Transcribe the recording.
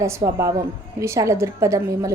స్వభావం, విశాల దృక్పథం మిమ్మల్ని.